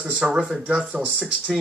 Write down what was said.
This horrific death toll, 16.